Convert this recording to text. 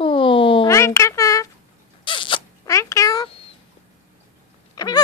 Oh.